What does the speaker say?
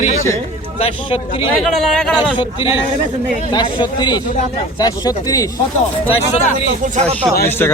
430, 430, 430, 430, 430। 430 টাকা।